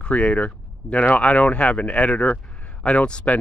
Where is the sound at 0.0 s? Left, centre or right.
Left.